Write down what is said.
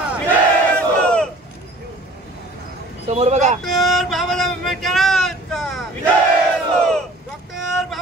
समोर बघा. डॉक्टर बाबासाहेब आंबेडकरांचा. डॉक्टर.